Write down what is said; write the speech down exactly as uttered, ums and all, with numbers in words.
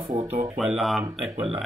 foto, quella è quella.